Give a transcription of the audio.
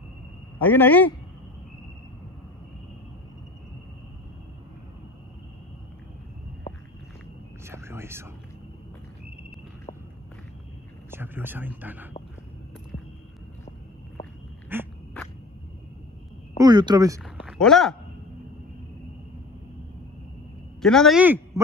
¿Alguien ahí? Se abrió eso. Se abrió esa ventana. Uy, otra vez. ¡Hola! ¿Quién anda ahí?